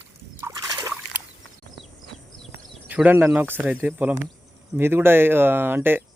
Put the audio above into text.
చూడండి అన్న ఒకసారి అయితే పొలం మీది కూడా అంటే.